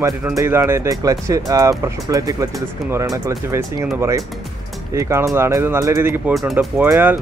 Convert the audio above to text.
മാറ്റിയിട്ടുണ്ട്. ഇതാണ് എൻ്റെ clutch pressure plate clutch disc എന്ന് പറയുന്നത്, ക്ലച്ച് ഫേസിംഗ് എന്ന് പറയും. ഈ കാണുന്നതാണ്. ഇത് നല്ല രീതിക്ക് പോയിട്ടുണ്ട്. പോയാൽ